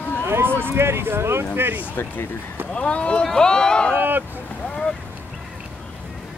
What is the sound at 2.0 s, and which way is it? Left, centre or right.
Speech, left.